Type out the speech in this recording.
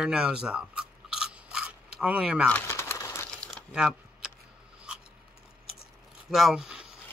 Your nose, though. Only your mouth. Yep. So,